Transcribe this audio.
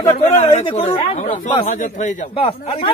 আমরা সব হাজত হয়ে যাব। বাস।